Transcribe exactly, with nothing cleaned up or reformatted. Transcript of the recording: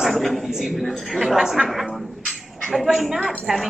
But why not? Sabi.